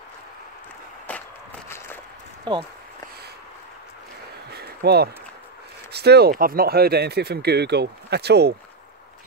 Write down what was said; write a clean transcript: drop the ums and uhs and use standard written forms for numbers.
Come on. Well, still, I've not heard anything from Google at all.